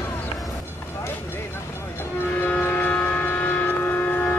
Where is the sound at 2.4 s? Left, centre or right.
Left.